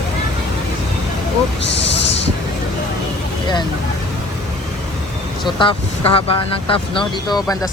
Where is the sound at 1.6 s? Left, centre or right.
Left.